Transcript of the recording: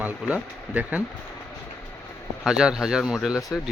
মালগুলা দেখেন, হাজার হাজার মডেল আছে।